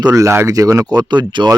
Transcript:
লাগছে, ওখানে কত জল।